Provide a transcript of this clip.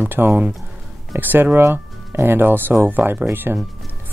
Tone, etc., and also vibration.